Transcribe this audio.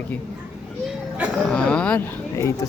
কি। আর এই তো।